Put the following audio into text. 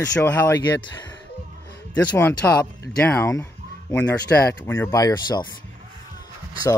Show how I get this one on top down when they're stacked when you're by yourself. So.